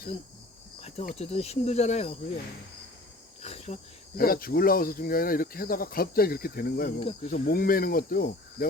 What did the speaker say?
하여튼 어쨌든 힘들잖아요, 그게. 그래서 배가 죽을라워서 죽는 게 아니라 이렇게 하다가 갑자기 그렇게 되는 거예요. 그러니까- 그래서 목 매는 것도 내가.